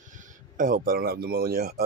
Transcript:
I hope I don't have pneumonia.